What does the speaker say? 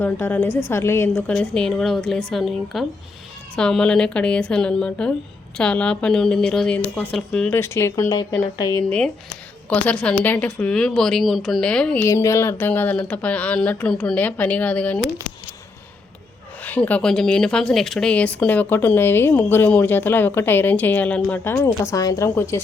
అంటారు అనేసి సర్లే ఎందుకనేసి నేను కూడా వదిలేసాను. ఇంకా సామాన్లనే కడిగేసాను అనమాట. చాలా పని ఉండింది ఈరోజు, ఎందుకు అసలు ఫుల్ రెస్ట్ లేకుండా అయిపోయినట్టు అయ్యింది. ఒక్కోసారి సండే అంటే ఫుల్ బోరింగ్ ఉంటుండే, ఏం చేయాలో అర్థం కాదు అన్నంత అన్నట్లు ఉంటుండే, పని కాదు కానీ. ఇంకా కొంచెం uniforms next day వేసుకునేవి ఒకటి ఉన్నాయి, ముగ్గురు మూడు జతలు, అవి ఒకటి ఐరన్ చేయాలన్నమాట. ఇంకా సాయంత్రంకి వచ్చేసి.